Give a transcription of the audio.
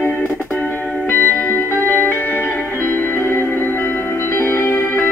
(no speech)